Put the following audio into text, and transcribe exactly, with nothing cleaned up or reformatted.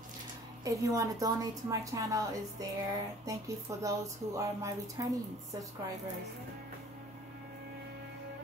If you want to donate to my channel, it's there. Thank you for those who are my returning subscribers.